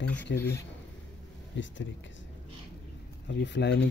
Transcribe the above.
हैं इसके भी इस तरीके से। अब ये फ्लाई नहीं।